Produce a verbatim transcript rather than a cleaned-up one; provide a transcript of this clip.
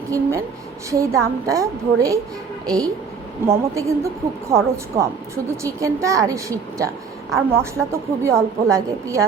কিনবেন সেই দামটা ধরেই এই মোমোতে কিন্তু খুব খরচ কম, শুধু চিকেনটা আর এই শিটটা, আর মশলা তো খুবই অল্প লাগে, পেঁয়াজ।